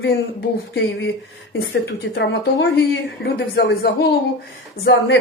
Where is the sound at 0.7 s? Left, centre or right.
Left.